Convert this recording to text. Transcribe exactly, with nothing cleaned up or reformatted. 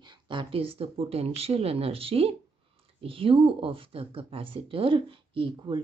that is the potential energy U of the capacitor equal.